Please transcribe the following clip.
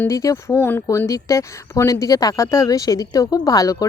দিকে ফোন, কোন দিকটায় ফোনের দিকে তাকাতে হবে সেদিকটা ও খুব ভালো করে।